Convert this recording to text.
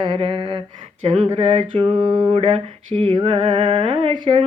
Chandrachud Shiva.